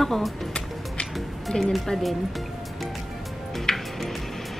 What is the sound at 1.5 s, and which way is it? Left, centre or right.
Speech, centre.